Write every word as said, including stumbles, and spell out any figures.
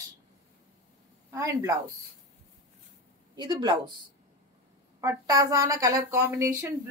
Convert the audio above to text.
And blouse. இது blouse. பட்டாசான colour combination.